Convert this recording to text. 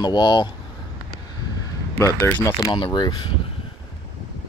The wall, but there's nothing on the roof.